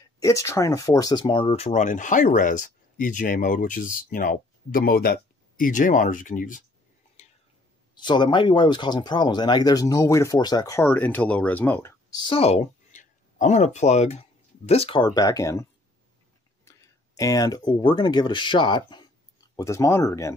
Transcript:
It's trying to force this monitor to run in high-res EGA mode, which is, you know, the mode that EGA monitors can use. So that might be why it was causing problems. And there's no way to force that card into low-res mode. So I'm going to plug this card back in, and we're going to give it a shot with this monitor again.